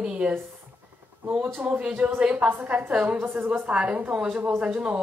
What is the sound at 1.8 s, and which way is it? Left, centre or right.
A woman's voice, right.